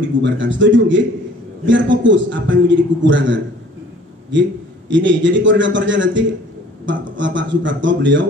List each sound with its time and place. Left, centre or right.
0.2 s a man's voice: right